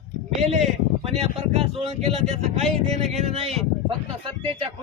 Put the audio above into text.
मेले, पण या प्रकाश सोळंकेला त्याचं काही देणं घेणं नाही. फक्त सत्तेच्या.